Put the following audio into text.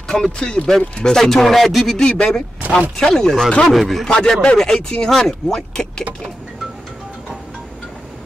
Coming to you, baby. Stay tuned to that DVD, baby. I'm telling you, it's coming. Project Baby. Project Baby, 1800. 1 K K K.